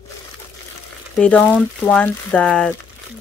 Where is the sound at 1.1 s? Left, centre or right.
Centre.